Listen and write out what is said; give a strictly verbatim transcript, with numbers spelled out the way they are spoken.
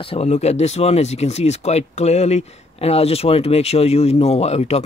Let's have a look at this one. As you can see, it's quite clearly, and I just wanted to make sure you know what we're talking.